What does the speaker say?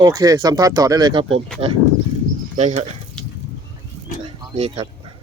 โอเค สัมภาษณ์ต่อได้เลยครับผมอ่ะ ได้ครับ นี่ครับ